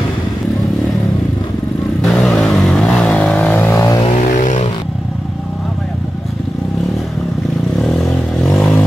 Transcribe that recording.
(no speech)